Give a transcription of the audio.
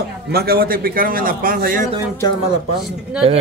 Más que a vos te picaron en la panza, ya te voy a hinchar más la panza. No.